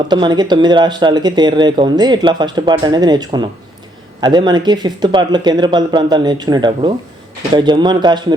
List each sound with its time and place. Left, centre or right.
0.1 s speech: centre